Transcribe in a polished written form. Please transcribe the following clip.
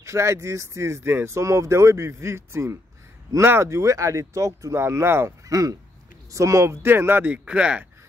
Try these things dem, some of them wey be victim. Now the way I dey talk to una now, some of them now dey cry.